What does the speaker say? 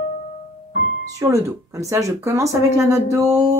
sur le Do. Comme ça, je commence avec la note Do.